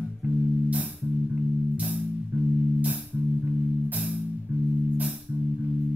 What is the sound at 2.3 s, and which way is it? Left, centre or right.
Music, right.